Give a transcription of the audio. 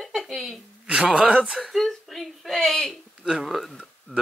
Nee. Wat? Het is privé. De